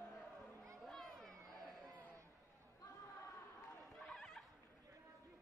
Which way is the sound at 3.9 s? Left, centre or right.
Centre.